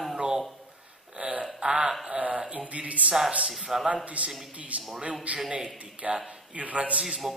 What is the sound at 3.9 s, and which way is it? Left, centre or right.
Speech, right.